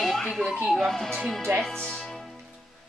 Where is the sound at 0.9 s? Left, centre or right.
Centre.